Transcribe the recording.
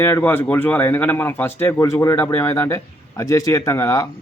పెట్టుకోవచ్చు గొలుసు వల్ల. ఎందుకంటే మనం ఫస్టే గొలుసు కొలేటప్పుడు ఏమైందంటే అడ్జస్ట్ చేస్తాం కదా.